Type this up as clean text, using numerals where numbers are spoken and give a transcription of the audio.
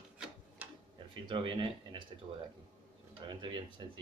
El filtro viene en este tubo de aquí, simplemente bien sencillo.